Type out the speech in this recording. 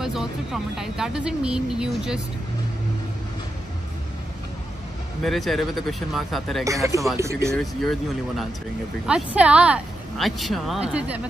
Was also traumatized. That doesn't mean you just मेरे चेहरे पे तो क्वेश्चन मार्क्स आते रहेंगे हर सवाल पे, क्योंकि you're the only one answering every question. अच्छा। अच्छा। अच्छा।